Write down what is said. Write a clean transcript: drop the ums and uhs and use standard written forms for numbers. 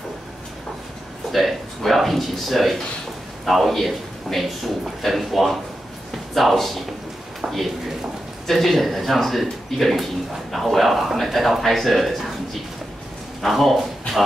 对，我要聘请摄影、导演、美术、灯光、造型、演员，这就是很像是一个旅行团，然后我要把他们带到拍摄的场景，然后。